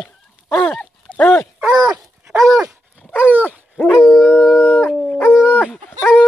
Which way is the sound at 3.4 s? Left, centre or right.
Left.